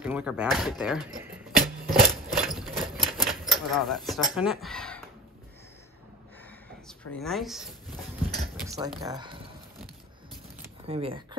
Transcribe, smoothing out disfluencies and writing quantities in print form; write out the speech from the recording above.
Wicker basket there with all that stuff in it. It's pretty nice. Looks like maybe a